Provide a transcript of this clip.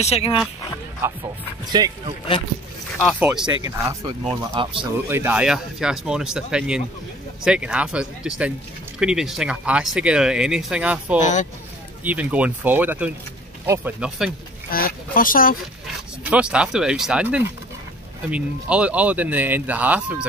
Second half? I thought second half was more absolutely dire, if you ask my honest opinion. Second half, I just couldn't even string a pass together or anything, I thought. Even going forward, I don't offered nothing. First half? First half, they were outstanding. I mean, all in the end of the half, it was a